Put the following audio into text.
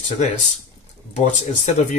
To this, but instead of